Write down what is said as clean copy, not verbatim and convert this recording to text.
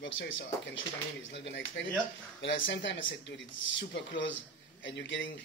Boxer, so I can shoot on him. He's not gonna expect it. Yep. But at the same time, I said, dude, it's super close, and you're getting.